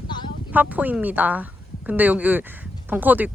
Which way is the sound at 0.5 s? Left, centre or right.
Centre.